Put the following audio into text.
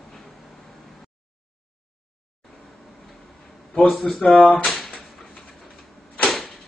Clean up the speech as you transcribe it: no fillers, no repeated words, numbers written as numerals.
Post ist da.